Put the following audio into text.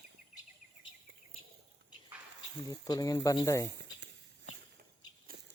Dito lang yan banda eh.